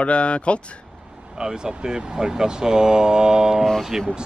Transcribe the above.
Var det kaldt? Ja, vi satt i parkas og skibukser.